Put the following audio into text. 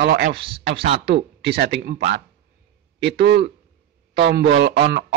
Kalau F1 di setting 4 itu tombol on.